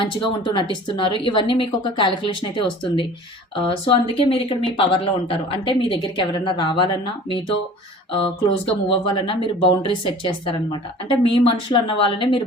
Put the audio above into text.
మంచిగా ఉంటూ నటిస్తున్నారు. ఇవన్నీ మీకు ఒక క్యాలిక్యులేషన్ అయితే వస్తుంది. సో అందుకే మీరు ఇక్కడ మీ పవర్లో ఉంటారు. అంటే మీ దగ్గరికి ఎవరైనా రావాలన్నా, మీతో క్లోజ్గా మూవ్ అవ్వాలన్నా మీరు బౌండరీస్ సెట్ చేస్తారనమాట. అంటే మీ మనుషులు అన్న వాళ్ళనే మీరు.